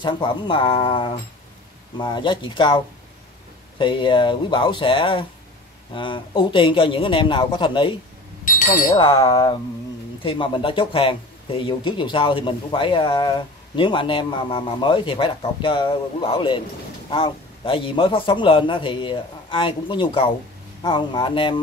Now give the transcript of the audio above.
Sản phẩm mà giá trị cao thì Quý Bảo sẽ ưu tiên cho những anh em nào có thành ý. Có nghĩa là khi mà mình đã chốt hàng thì dù trước dù sau thì mình cũng phải, nếu mà anh em mà mới thì phải đặt cọc cho Quý Bảo liền, không? Tại vì mới phát sóng lên thì ai cũng có nhu cầu, không? Mà anh em.